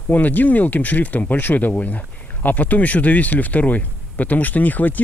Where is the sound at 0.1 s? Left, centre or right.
Left.